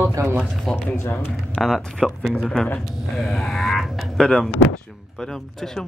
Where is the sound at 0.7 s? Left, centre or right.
Left.